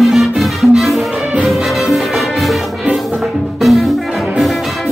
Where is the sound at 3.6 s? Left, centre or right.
Centre.